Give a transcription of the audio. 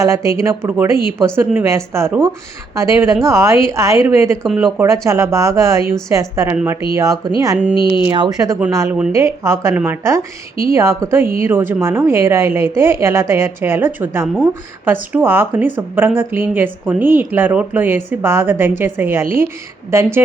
అలా తెగినప్పుడు కూడా ఈ పసురుని వేస్తారు. అదేవిధంగా ఆయుర్వేదికంలో కూడా చాలా బాగా యూస్ చేస్తారనమాట ఈ ఆకుని. అన్ని ఔషధ గుణాలు ఉండే ఆకు అనమాట. ఈ ఆకుతో ఈరోజు మనం హెయిర్ ఆయిల్ అయితే ఎలా తయారు చేయాలో చూద్దాము. ఫస్ట్ ఆకుని శుభ్రంగా క్లీన్ చేసుకొని ఇట్లా రోట్లో వేసి బాగా దంచేసేయాలి. దంచే.